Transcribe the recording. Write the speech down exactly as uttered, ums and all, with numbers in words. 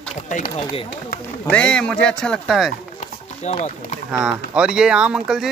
खट्टा ही खाओगे? नहीं, मुझे अच्छा लगता है। क्या बात है। हाँ, और ये आम अंकल जी।